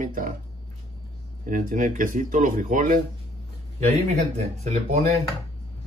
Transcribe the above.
Mitad. Miren, tiene el quesito, los frijoles. Y ahí, mi gente, se le pone.